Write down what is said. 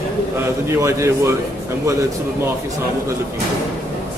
The new idea work and where the sort of markets are and what they're looking for.